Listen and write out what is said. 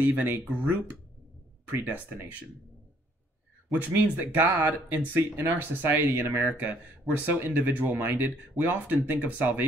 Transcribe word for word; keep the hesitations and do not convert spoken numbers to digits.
In a group predestination, which means that God, and see, in our society in America, we're so individual-minded, we often think of salvation.